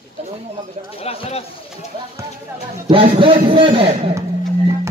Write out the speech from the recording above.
Last 47.